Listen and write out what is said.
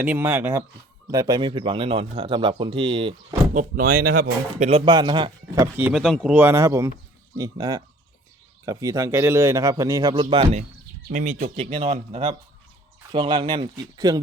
นิ่มมากนะครับ ได้ไปไม่ผิดหวังแน่นอนฮะสำหรับคนที่งบน้อยนะครับ ผมเป็นรถบ้านนะฮะขับขี่ไม่ต้องกลัวนะครับ ผมนี่นะฮะ ขับขี่ทางไกลได้เลยนะครับคันนี้ครับรถบ้านนี่ไม่มีจุกจิกแน่นอนนะครับ ช่วงล่างแน่นเครื่อง